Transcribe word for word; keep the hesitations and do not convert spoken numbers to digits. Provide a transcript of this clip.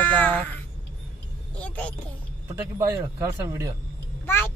ಇದಕ್ಕೆ. ಪುಟ್ಟಕ್ಕಿ ಬಾಯ್ ಹೇಳು, ಕಳ್ಸ ವಿಡಿಯೋ. ಬಾಯ್.